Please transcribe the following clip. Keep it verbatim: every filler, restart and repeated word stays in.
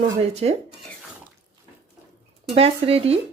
হয়েছে। ব্যাস, রেডি।